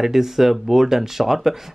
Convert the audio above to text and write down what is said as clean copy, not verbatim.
It is bold and sharp.